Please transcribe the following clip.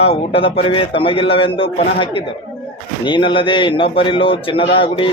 ಊಟದ ಪರಿವೇ ತಮಗಿಲ್ಲವೆಂದು ಪಣ ಹಾಕಿದರು. ನೀನಲ್ಲದೆ ಇನ್ನೊಬ್ಬರಿಲ್ಲೋ ಚಿನ್ನದ ಗುಡಿ.